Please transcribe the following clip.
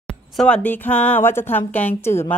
สวัสดีค่ะ ว่าจะทำแกงจืดมา